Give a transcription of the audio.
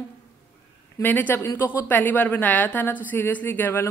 मैंने जब इनको खुद पहली बार बनाया था ना तो सीरियसली घर वालों।